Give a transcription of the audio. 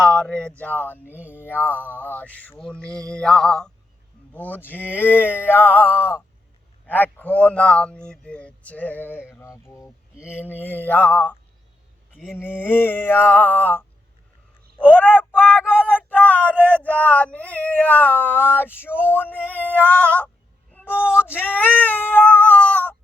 আরে জানিয়া শুনিয়া বুঝিয়া এখন আমি বেঁচে রব কিনিয়া কিনিয়া। ওরে পাগল তারে জানিয়া শুনিয়া বুঝিয়া।